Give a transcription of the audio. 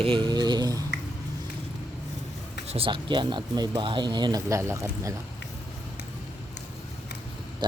Sasakyan at may bahay, ngayon naglalakad na lang.